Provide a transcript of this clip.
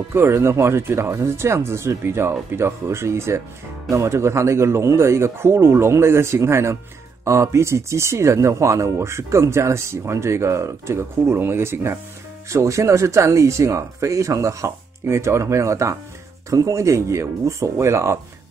我个人的话是觉得好像是这样子是比较合适一些。那么这个它那个龙的一个骷髅龙的一个形态呢，比起机器人的话呢，我是更加的喜欢这个骷髅龙的一个形态。首先呢是站立性啊，非常的好，因为脚掌非常的大，腾空一点也无所谓了啊。